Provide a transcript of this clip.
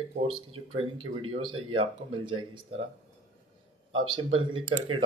Course की जो training की वीडियोस है ये आपको मिल जाएगी। इस तरह आप सिंपल क्लिक करके।